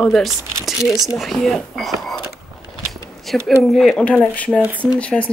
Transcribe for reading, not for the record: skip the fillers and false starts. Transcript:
Oh, der Tee ist noch hier. Oh. Ich habe irgendwie Unterleibsschmerzen. Ich weiß nicht.